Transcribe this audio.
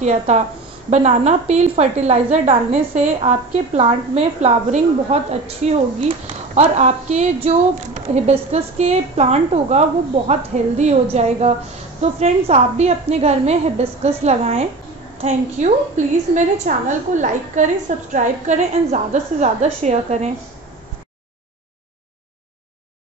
किया था। बनाना पील फर्टिलाइज़र डालने से आपके प्लांट में फ्लावरिंग बहुत अच्छी होगी और आपके जो हिबिस्कस के प्लांट होगा वो बहुत हेल्दी हो जाएगा। तो फ्रेंड्स, आप भी अपने घर में हिबिस्कस लगाएं। Thank you. Please मेरे चैनल को लाइक करें, सब्सक्राइब करें एंड ज़्यादा से ज़्यादा शेयर करें।